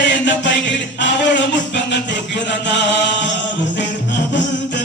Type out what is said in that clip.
എന്ന പൈകിളി അവളും പുഷ്പങ്ങൾ തൂക്കി നന്നാ.